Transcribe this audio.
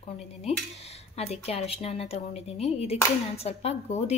ಇಟ್ಕೊಂಡಿದ್ದೀನಿ. ಅದಕ್ಕೆ ಅರಿಶಿನ ತೊಗೊಂಡಿದ್ದೀನಿ. ಇದಕ್ಕೆ ನಾನು ಸ್ವಲ್ಪ ಗೋಧಿ.